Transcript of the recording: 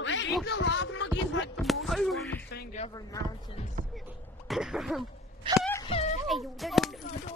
Being the lava monkey is like the most fun thing ever in mountains. Hey, yo.